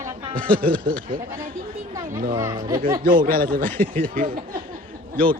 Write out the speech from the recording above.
แล้วค่ะแล้วก็ได้ดิ้งดิ้งได้แล้ว เนาะแล้วก็โยกได้แล้วใช่ไหม โยก